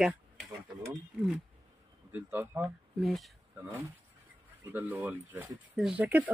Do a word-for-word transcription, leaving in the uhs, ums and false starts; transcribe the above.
البنطلون. مم. ودي الطرحة. ماشي. تمام. وده اللي هو الجاكيت. الجاكيت.